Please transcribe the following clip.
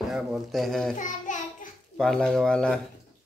क्या बोलते हैं, पालक वाला।